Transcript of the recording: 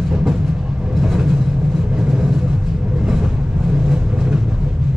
(no speech)